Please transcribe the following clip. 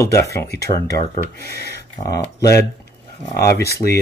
Definitely turn darker. Lead, obviously,